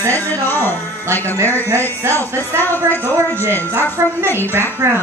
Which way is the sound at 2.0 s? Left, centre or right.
Right.